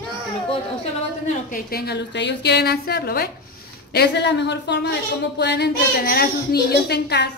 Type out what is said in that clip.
Usted lo va a tener, ok, téngalo usted. Ellos quieren hacerlo, ¿ve? Esa es la mejor forma de cómo pueden entretener a sus niños en casa.